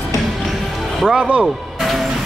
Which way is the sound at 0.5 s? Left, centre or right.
Centre.